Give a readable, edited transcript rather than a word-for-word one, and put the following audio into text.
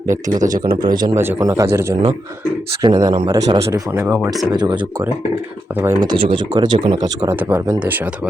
ব্যক্তিগত যে কোনো প্রয়োজন বা যে কোনো কাজের জন্য স্ক্রিনে দেওয়া নাম্বারে সরাসরি ফোনে বা হোয়াটসঅ্যাপে যোগাযোগ করে অথবা ইমোতে যোগাযোগ করে যে কোনো কাজ করাতে পারবেন দেশে অথবা।